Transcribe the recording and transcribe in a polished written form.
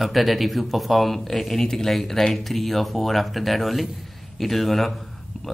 After that, if you perform anything like write 3 or 4, after that only it will gonna